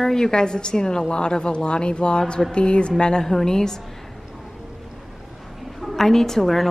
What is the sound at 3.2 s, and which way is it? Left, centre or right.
Speech, centre.